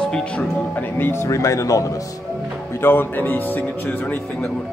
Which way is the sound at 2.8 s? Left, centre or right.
Left.